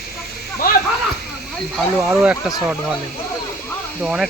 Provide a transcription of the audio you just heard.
ভালো, আরও একটা শট ভালো, কিন্তু অনেক।